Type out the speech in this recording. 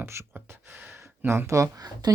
Na przykład. No, bo to